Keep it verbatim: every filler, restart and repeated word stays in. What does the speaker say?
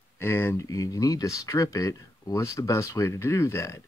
and you need to strip it, what's the best way to do that?